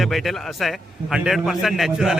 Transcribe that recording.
भेटेल असं आहे. 100% नॅचरल.